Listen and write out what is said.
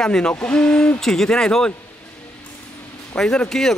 Thì nó cũng chỉ như thế này thôi. Quay rất là kỹ rồi.